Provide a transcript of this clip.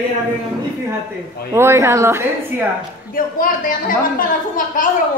Era bien a mí, fíjate. Óigalo. Dios guarde, ya no se va para la suma cabro.